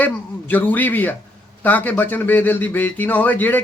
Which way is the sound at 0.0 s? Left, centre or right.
Left.